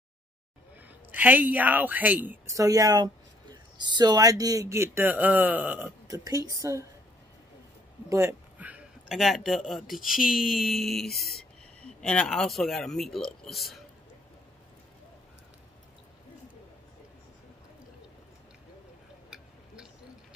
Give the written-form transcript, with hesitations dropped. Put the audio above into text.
Hey y'all, hey. So y'all, so I did get the pizza, but I got the cheese, and I also got a meat lovers.